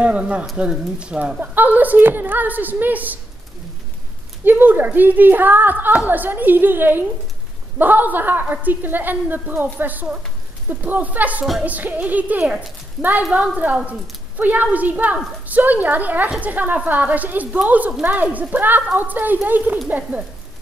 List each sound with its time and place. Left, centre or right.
0.0 s speech: centre
4.5 s speech: right